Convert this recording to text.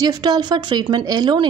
TGF-alpha treatment alone